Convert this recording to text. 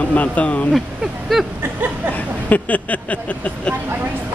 My thumb.